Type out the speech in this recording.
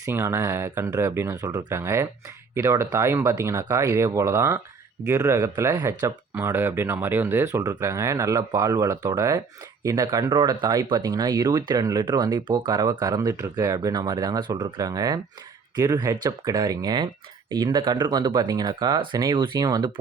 மிக்சிங்கான கன்று அப்படின்னு சொல்லியிருக்காங்க. இதோட தாயும் பார்த்தீங்கன்னாக்கா இதே போல் தான் கிர் ரகத்தில் ஹெச்எப் மாடு அப்படின்ற மாதிரி வந்து சொல்லியிருக்கிறாங்க. நல்ல பால் வளத்தோட இந்த கன்றோட தாய் பார்த்தீங்கன்னா 22 லிட்டர் வந்து இப்போது கறவை கறந்துட்டுருக்கு அப்படின்ற மாதிரி தாங்க சொல்லியிருக்கிறாங்க. கிர் ஹெச்எப் கிடாரிங்க. இந்த கன்றுக்கு வந்து பார்த்தீங்கன்னாக்கா சினை ஊசியும் வந்து.